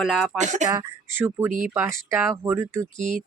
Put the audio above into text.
কলা, 5টা সুপুরি, 5টা হরিতকি।